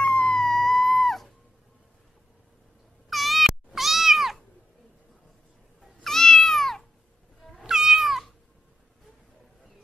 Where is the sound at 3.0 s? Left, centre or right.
Centre.